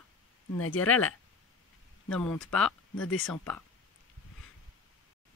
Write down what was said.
Na deir eile. Ne monte pas, ne descend pas.